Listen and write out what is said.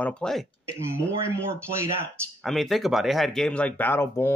To play. Getting more and more played out. I mean, think about it. They had games like Battleborn.